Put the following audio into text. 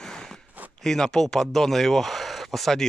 И на пол поддона его посадил.